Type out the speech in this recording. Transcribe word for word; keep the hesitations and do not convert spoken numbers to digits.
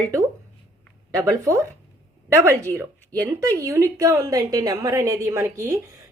Two double four double zero. ఎంత యూనిక్గా ఉందంటే నెంబర్ అనేది మనకి.